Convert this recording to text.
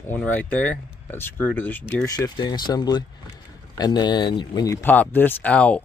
One right there, that screw to the gear shifting assembly. And then when you pop this out,